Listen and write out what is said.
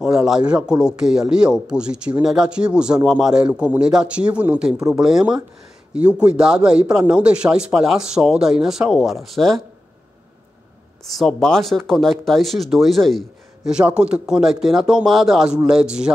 Olha lá, eu já coloquei ali, ó, positivo e negativo, usando o amarelo como negativo, não tem problema. E o cuidado aí para não deixar espalhar a solda aí nessa hora, certo? Só basta conectar esses dois aí. Eu já conectei na tomada, as LEDs já